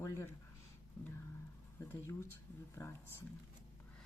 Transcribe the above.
Колір видають вібрації.